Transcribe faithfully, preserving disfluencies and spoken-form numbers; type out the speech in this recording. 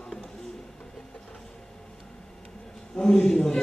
How many of you know